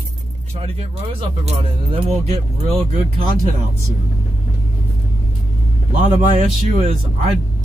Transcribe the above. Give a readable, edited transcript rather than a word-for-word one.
Try to get Rose up and running, and then we'll get real good content out soon. A lot of my issue is I